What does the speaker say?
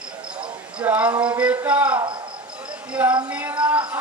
जाओ बेटा, यह मेरा।